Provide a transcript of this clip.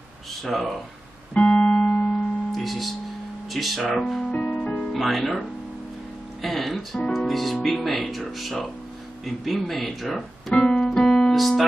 So this is G sharp minor and this is B major. So in B major, the